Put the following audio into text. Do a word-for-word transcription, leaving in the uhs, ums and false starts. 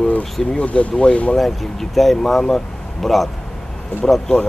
В сім'ю, де двоє маленьких дітей, мама, брат. Брат теж.